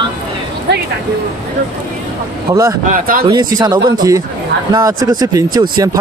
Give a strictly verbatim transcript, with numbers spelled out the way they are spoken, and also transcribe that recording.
好了，农业市场的问题，那这个视频就先拍。